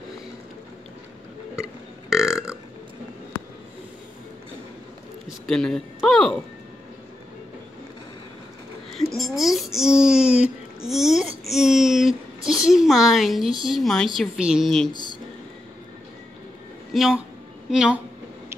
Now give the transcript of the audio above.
It's gonna. Oh! This is mine. This is my surveillance. No, no.